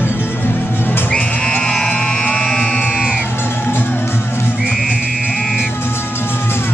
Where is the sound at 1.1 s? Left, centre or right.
Centre.